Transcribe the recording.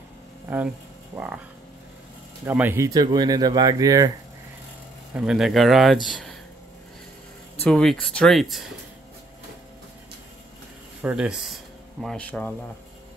And wow, got my heater going in the back there. I'm in the garage. 2 weeks straight for this, mashallah.